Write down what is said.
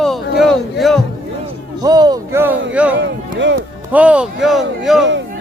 허경영, 허경영, 허경영.